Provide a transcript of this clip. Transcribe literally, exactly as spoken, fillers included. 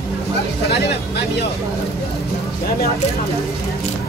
Sonali ma'am, ma'am यो। Ma'am यहाँ पे।